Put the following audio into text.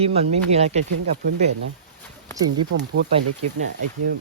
ที่มันไม่มีอะไรเกิดขึ้นกับเพื่อนเบสนะ สิ่งที่ผมพูดไปในคลิปเนี่ยไอ้ที่